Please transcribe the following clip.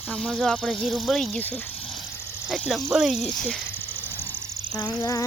આમાં જો આપણે જીરું બળી ગયું છે, એટલે બળી ગયું છે. હવે.